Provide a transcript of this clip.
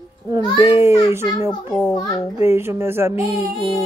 Um beijo, meu povo. Um beijo, meus amigos.